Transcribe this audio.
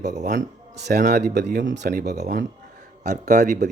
பகவான், சேனாதிபதியும் சனி பகவான், அர்க்காதிபதி.